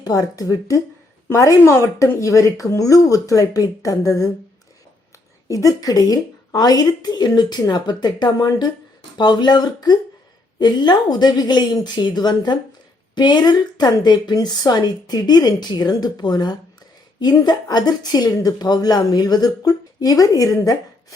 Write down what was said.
பார்த்துவிட்டு மறை மாவட்டம் இவருக்கு முழு ஒத்துழைப்பை தந்தது. இதற்கிடையில் 1848ஆம் ஆண்டு பவுலாவிற்கு எல்லா உதவிகளையும் செய்து வந்த பேரருட் தந்தை பின்சானி திடீரென்று இறந்து போனார். இந்த அதிர்ச்சியிலிருந்து பவுலா மீள்வதற்குள் இவர் இருந்த